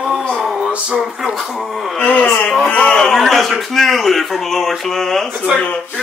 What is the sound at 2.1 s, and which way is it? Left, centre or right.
Speech, left.